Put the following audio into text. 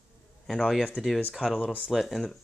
And all you have to do is cut a little slit in the